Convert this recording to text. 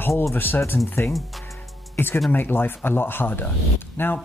Hold of a certain thing, it's going to make life a lot harder. Now,